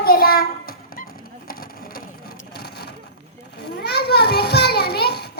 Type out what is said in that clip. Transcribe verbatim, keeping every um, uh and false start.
केला. युवराज व मेघपाल याने.